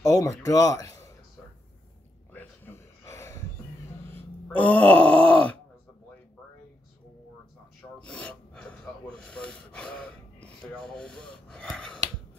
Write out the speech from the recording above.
Oh my god. Yes, sir. Let's do this. Oh. As long as the blade breaks or it's not sharp enough to cut what it's supposed to cut, see how it holds up.